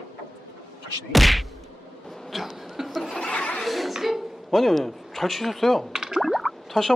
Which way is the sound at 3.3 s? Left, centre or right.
Left.